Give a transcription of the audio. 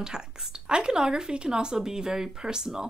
Text. Iconography can also be very personal.